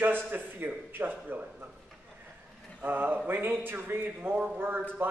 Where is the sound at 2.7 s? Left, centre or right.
Right.